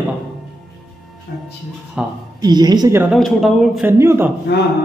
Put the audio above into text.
अच्छा। हाँ, यहीं से गिरा था वो छोटा, वो फैन नहीं होता। हाँ।